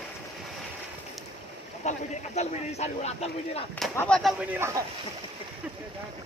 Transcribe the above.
అద్దాలు పోయినాయి, అద్దాలు పోయినాయి, ఈసారి కూడా అద్దాలు పోయినాయిరా బాబు, అద్దాలు పోయినాయిరా.